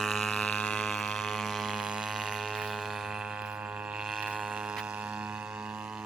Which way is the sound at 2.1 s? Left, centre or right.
Centre.